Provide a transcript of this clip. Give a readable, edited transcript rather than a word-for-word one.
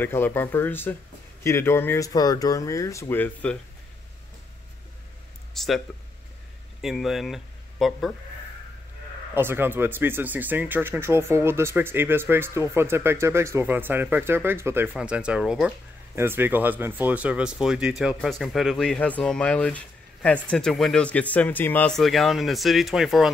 Color bumpers, heated door mirrors, power door mirrors with step inland bumper. Also comes with speed sensing steering, charge control, four-wheel disc brakes, ABS brakes, dual front and back airbags, dual front side and back airbags with a front and side roll bar. And this vehicle has been fully serviced, fully detailed, priced competitively, has low mileage, has tinted windows, gets 17 miles to the gallon in the city, 24 on